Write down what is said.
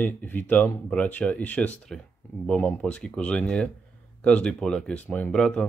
Witam bracia i siostry, bo mam polskie korzenie. Każdy Polak jest moim bratem.